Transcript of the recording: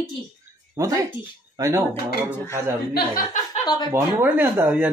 मात्रै होइन हौ, अरू खाजाहरू नि अब भन्नु पऱ्यो नि अन्त।